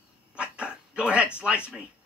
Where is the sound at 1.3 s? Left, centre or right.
Right.